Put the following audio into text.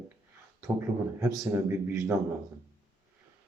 Toplumun hepsine bir vicdan lazım.